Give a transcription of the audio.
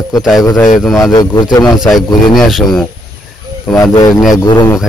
কোথায় কোথায় তোমাদের ঘুরতে মন চাই ঘুরে নিয়ে আসবো, তোমাদের নিয়ে ঘুরবো।